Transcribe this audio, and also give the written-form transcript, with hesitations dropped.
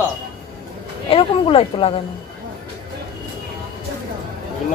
এরকম গুলাই তো লাগানো।